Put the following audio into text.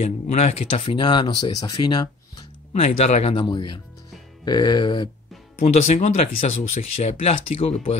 Una vez que está afinada, no se desafina. Una guitarra que anda muy bien. Puntos en contra, quizás su cejilla de plástico, que puede